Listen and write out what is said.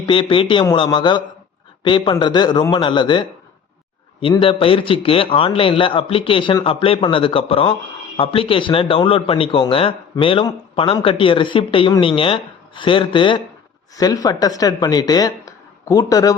பே, Paytm மூலமாக பே பண்ணுறது ரொம்ப நல்லது. இந்த பயிற்சிக்கு ஆன்லைனில் அப்ளிகேஷன் அப்ளை பண்ணதுக்கப்புறம் அப்ளிகேஷனை டவுன்லோட் பண்ணிக்கோங்க. மேலும் பணம் கட்டிய ரெசிப்டையும் நீங்கள் சேர்த்து செல்ஃப் அட்டஸ்டட் பண்ணிவிட்டு கூட்டுறவு.